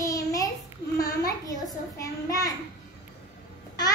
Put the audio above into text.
Name is Muhammad Yusuf Imran.